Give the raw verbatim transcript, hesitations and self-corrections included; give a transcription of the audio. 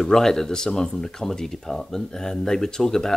Writer to someone from the comedy department, and they would talk about